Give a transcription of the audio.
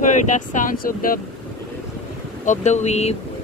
Heard the sounds of the wave.